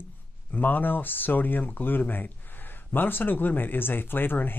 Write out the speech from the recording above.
Monosodium glutamate. Monosodium glutamate is a flavor enhancer.